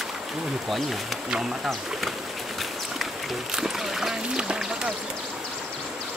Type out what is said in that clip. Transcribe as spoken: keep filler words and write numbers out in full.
Ủa, quá nhỉ, nó mã tao.